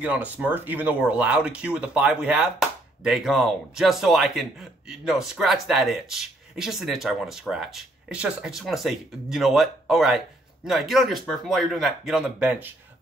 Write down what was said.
Get on a Smurf, even though we're allowed to queue with the 5 we have, they gone. Just so I can, you know, scratch that itch. It's just an itch I want to scratch. It's just, I just want to say, you know what? All right. Now, get on your Smurf, and while you're doing that, get on the bench.